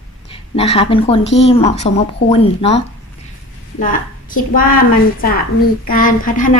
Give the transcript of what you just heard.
นะคะ เป็นคนที่เหมาะสมกับคุณเนาะ และคิดว่ามันจะมีการพัฒนา